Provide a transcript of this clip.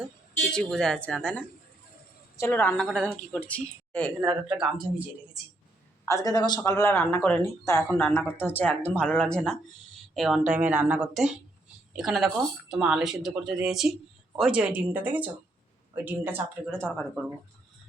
কিছু বোঝা যাচ্ছে না, তাই না? চলো রান্না করে দেখো কী করছি। এখানে দেখো একটা গামছা ভিজিয়ে রেখেছি। আজকে দেখো সকালবেলা রান্না করে নি, তা এখন রান্না করতে হচ্ছে, একদম ভালো লাগছে না এই অন টাইমে রান্না করতে। এখানে দেখো তোমার আলু সিদ্ধ করতে দিয়েছি। ওই যে ওই ডিমটা দেখেছো, ওই ডিমটা চাপড়ি করে তরকারি করবো।